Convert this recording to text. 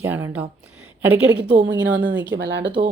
കേട്ടോ. ഇടയ്ക്കിടയ്ക്ക് തോമും ഇങ്ങനെ വന്ന് നിൽക്കും. അല്ലാണ്ട്.